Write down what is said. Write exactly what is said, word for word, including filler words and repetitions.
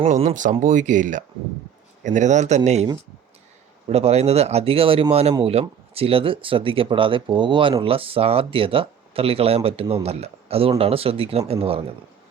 ഒന്നും സംഭവിക്കുകയില്ല. എന്നിരുന്നാൽ തന്നെയും ഇവിടെ പറയുന്നത് അധിക വരുമാനം മൂലം ചിലത് ശ്രദ്ധിക്കപ്പെടാതെ പോകുവാനുള്ള സാധ്യത തള്ളിക്കളയാൻ പറ്റുന്ന ഒന്നല്ല. അതുകൊണ്ടാണ് ശ്രദ്ധിക്കണം എന്ന് പറഞ്ഞത്.